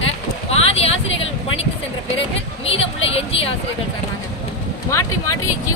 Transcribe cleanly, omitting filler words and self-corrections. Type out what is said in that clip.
பாதி ஆசிரியர்கள் பணிக்கு சென்ற பிறகு மீதமுள்ள எஞ்சிய ஆசிரியர்கள் சார் நாங்கள் மாற்றி மாற்றி.